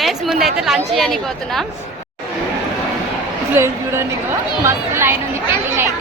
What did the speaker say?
Friends, ముందైతే lunch చేయడానికి పోతున్నాం. ఫ్రెండ్స్ చూడండి, ఇగో మస్తు లైన్ ఉంది పెళ్ళి.